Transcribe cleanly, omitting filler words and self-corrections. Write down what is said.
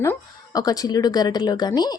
ఒక చిల్లుడు గరిటెలో కానీ